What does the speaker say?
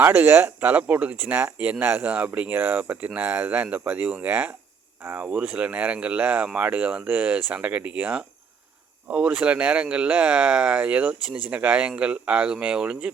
மாடுக தலை போட்டுக்குச்சுன்னா என்ன ஆகும் அப்படிங்கிற பற்றினது தான் இந்த பதிவுங்க. ஒரு சில நேரங்களில் மாடுக வந்து சண்டை கட்டிக்கும். ஒரு சில நேரங்களில் ஏதோ சின்ன சின்ன காயங்கள் ஆகுமே ஒழிஞ்சு.